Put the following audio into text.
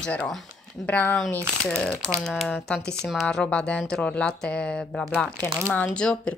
Brownies con tantissima roba dentro, latte, bla bla, che non mangio, per